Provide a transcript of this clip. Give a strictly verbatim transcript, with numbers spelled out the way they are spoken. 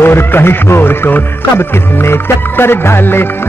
कहीं शोर शोर, सब किसने चक्कर डाले।